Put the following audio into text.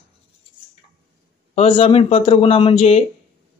अजामीनपात्र गुन्हा म्हणजे?